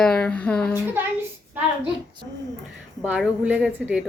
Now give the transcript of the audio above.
হ্যাঁ, 12 ভুলে গেছি, ডেট।